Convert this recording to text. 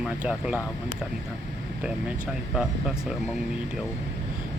มาจากลาวเหมือนกันครับ แต่ไม่ใช่พระเสริมองค์นี้เดี๋ยว